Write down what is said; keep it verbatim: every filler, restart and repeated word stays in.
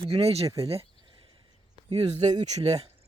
Güney cepheli. yüzde üç ile.